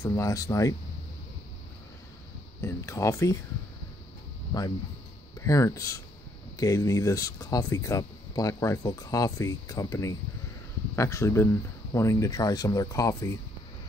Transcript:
From last night and coffee. My parents gave me this coffee cup, Black Rifle Coffee Company. I've actually been wanting to try some of their coffee.